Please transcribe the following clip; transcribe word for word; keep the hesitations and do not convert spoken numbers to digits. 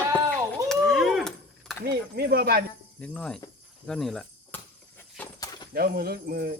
มีมีบ่บาน เล็กน้อยก็นี่แหละ เดี๋ยวมือมือ